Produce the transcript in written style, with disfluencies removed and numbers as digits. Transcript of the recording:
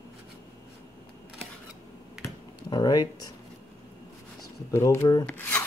All right, let's flip it over.